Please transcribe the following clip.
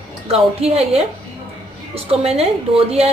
गाउठी है ये, इसको मैंने धो दिया।